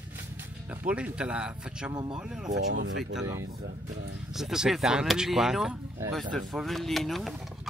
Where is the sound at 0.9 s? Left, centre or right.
Centre.